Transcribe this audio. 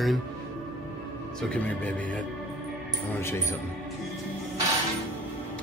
So come here, baby. I want to show you something.